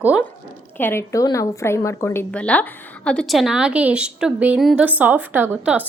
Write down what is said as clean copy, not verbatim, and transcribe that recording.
Carrot ನಾವು fry ಮಾಡ್ಕೊಂಡಿದ್ವಲ್ಲ, ಅದು ಚೆನ್ನಾಗಿ ಎಷ್ಟು ಬೆಂದು ಸಾಫ್ಟ್ ಆಗುತ್ತೋ.